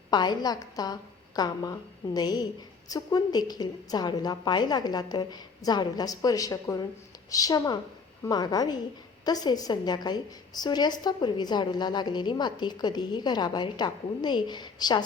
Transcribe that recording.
पाय लागता कामा नये. चुकून देखील झाडूला पाय लागला तर झाडूला स्पर्श करून क्षमा मागावी. तसेच संध्याकाळी सूर्यास्तापूर्वी झाडूला लागलेली माती कधीही घराबाहेर टाकू नये.